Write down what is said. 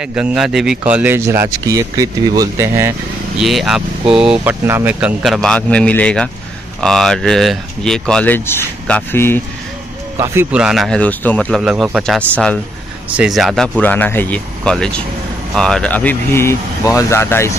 Ganga Devi college राजकीयकृत भी बोलते हैं। ये आपको पटना में कंकड़बाग में मिलेगा। और ये कॉलेज काफ़ी पुराना है दोस्तों, मतलब लगभग 50 साल से ज़्यादा पुराना है ये कॉलेज। और अभी भी बहुत ज़्यादा इस